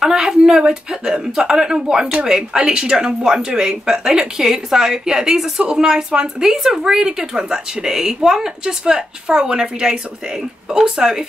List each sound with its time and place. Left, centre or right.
0.0 s a woman's voice: centre